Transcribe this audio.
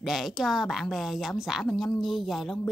Để cho bạn bè và ông xã mình nhâm nhi vài lon.